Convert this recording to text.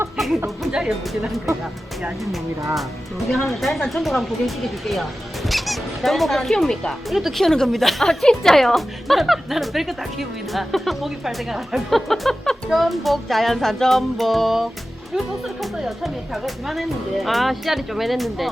되게 높은 자리에 모셔놓은 거야. 이 아직 몸이라. 구경하면 자연산 전복 한번 구경시켜줄게요. 전복 키웁니까? 이것도 키우는 겁니다. 아, 진짜요? 나는 별거 다 키웁니다. 고기 팔 생각 안 하고. 전복, 자연산 전복. 이것도 옥수수 컸어요. 처음에 작아 이만했는데. 아, 씨알이 좀 해냈는데.